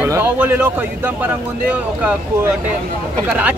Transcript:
బాహుబలిలో ఒక యుద్ధం పరంగా ఉంది, ఒక అంటే ఒక.